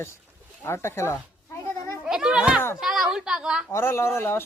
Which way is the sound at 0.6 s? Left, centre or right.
Left.